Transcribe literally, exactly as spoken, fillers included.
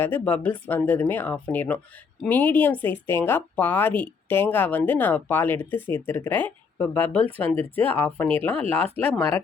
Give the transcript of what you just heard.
Bubbles வந்ததுமே of பண்ணிடணும். Medium size தேங்காய் பாதி தேங்காய் வந்து நான் பால் எடுத்து சேர்த்துருக்குறேன். இப்போ பபிள்ஸ் வந்துருச்சு, ஆஃப் பண்ணிடலாம். லாஸ்ட்டில் மர.